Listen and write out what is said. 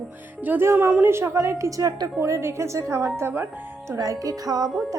যদিও মামুনি সকালে কিছু একটা করে রেখেছে খাবার দাবার, তো রায়কে খাওয়াবো।